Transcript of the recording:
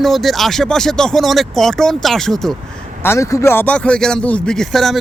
নদীর আশেপাশে তখন অনেক কটন চাষ হতো। আমি খুবই অবাক হয়ে গেলাম তো উজবেকিস্তানে আমি।